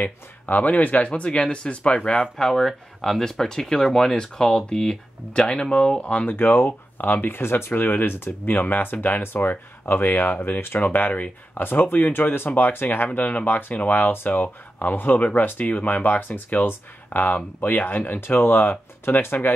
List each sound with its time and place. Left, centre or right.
0.0 s speech: left
2.3 s speech: centre; by 6.3 s left
6.3 s speech: left